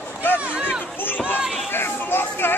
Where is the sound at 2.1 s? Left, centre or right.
Left.